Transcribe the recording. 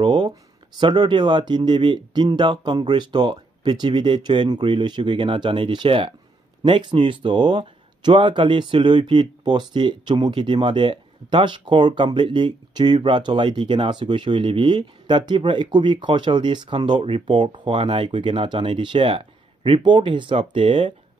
Aro Saturday la din te bi tinta Congress to BJP te join kuri loise koi kena janai dise. Next news to, jua kali Siloipit bosti Chumukedima te 10 ghor completely jui pra cholai di kena ase koise hoile bi, tate pra eku bi casualties khan to report hua nai koi kena janai dise. Report hisab te